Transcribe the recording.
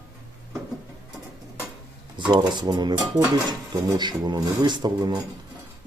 Зараз воно не входить, тому що воно не виставлено.